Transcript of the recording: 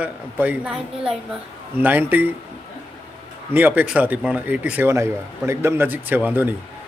પછી 9ની લાઈનમાં. 90ની અપેક્ષા હતી પણ 87 આવ્યા, પણ એકદમ નજીક છે, વાંધો નહીં.